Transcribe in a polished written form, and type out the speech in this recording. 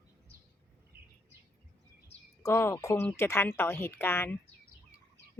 ก็คงจะทันต่อเหตุการณ์